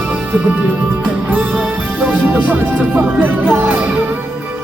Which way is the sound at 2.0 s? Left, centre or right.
Right.